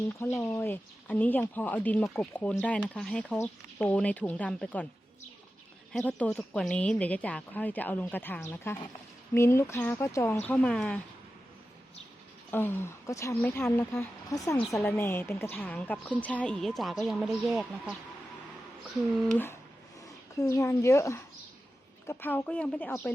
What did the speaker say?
เขาลอย อันนี้ยังพอเอาดินมากบโคนได้นะคะ ให้เขาโตในถุงดำไปก่อน ให้เขาโตกว่านี้เดี๋ยวจะจ๋าค่อยจะเอาลงกระถางนะคะ มิ้นลูกค้าก็จองเข้ามา ก็ชำไม่ทันนะคะเขาสั่งสะระแหน่เป็นกระถางกับขึ้นช่ายอีกยายจ๋าก็ยังไม่ได้แยกนะคะ คืองานเยอะ กะเพราก็ยังไม่ได้เอาไป